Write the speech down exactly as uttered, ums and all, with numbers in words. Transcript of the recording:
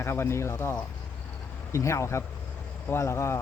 ครับวันนี้เราก็ กินแห้วครับ เพราะว่าเราก็